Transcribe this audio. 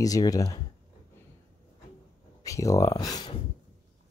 Easier to peel off.